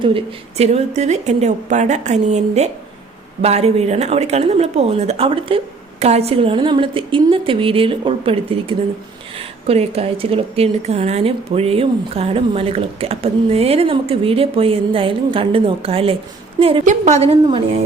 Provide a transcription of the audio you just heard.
ചെറുവത്തൂർ എന്റെ ഒപ്പാട അനിയന്റെ ഭാര്യ വീടാണ്. അവിടേക്കാണ് നമ്മൾ പോകുന്നത്. അവിടുത്തെ കാഴ്ചകളാണ് നമ്മളത്തെ ഇന്നത്തെ വീഡിയോയിൽ ഉൾപ്പെടുത്തിയിരിക്കുന്നത്. കുറേ കാഴ്ചകളൊക്കെ ഉണ്ട് കാണാൻ, പുഴയും കാടും മലകളൊക്കെ. അപ്പം നേരെ നമുക്ക് വീഡിയോ പോയി എന്തായാലും കണ്ടു നോക്കാം അല്ലേ. നേരെ 11 മണിയായി.